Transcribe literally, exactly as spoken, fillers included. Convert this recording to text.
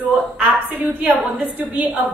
So absolutely, I want this to be a